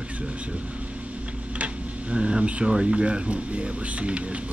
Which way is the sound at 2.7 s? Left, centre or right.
Right.